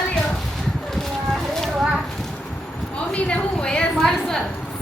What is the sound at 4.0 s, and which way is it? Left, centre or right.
Speech, centre.